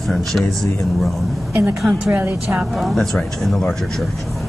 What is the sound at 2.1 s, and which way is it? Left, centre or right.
Speech, right.